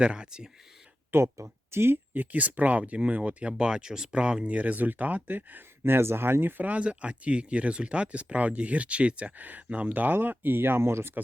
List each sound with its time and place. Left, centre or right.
0.0 s speech: centre
1.1 s speech: right
2.1 s speech: right